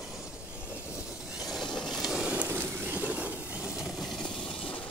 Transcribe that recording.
(no speech)